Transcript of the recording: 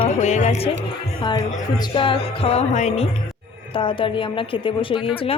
হয়ে গেছে, আর ফুচকা খাওয়া হয়নি, তাড়াতাড়ি আমরা খেতে বসে গিয়েছিলাম।